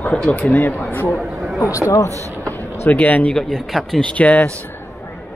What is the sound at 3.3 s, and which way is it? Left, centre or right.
Speech, centre.